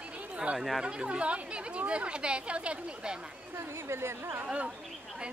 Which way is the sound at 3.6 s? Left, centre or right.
Right.